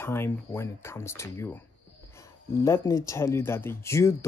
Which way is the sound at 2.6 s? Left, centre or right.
Centre.